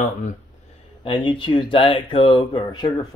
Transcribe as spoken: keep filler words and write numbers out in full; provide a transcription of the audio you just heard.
Mountain and you choose Diet Coke or sugar.